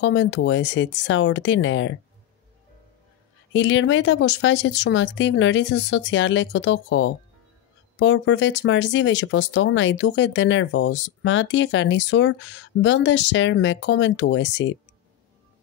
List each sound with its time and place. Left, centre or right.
0.0 s speech: left
3.5 s speech: left